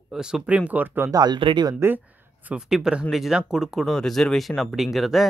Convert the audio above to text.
Supreme court வந்து already வந்து 50% தான் கொடுக்கணும் ரிசர்வேஷன் அப்படிங்கிறத.